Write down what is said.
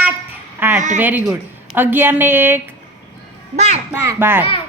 8. Very good. 11 ને 1? 12. 12.